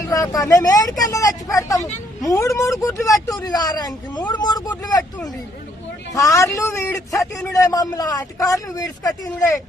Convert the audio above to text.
రాక మేము ఏడికెళ్ళి తెచ్చి పెడతాము. మూడు మూడు గుడ్లు పెట్టుండ్రి వారానికి, మూడు మూడు గుడ్లు పెట్టుండ్రి. సార్లు వీడిచ్చ తినుడే, మమ్మల్ని అధికారులు వీడుచుక తినుడే.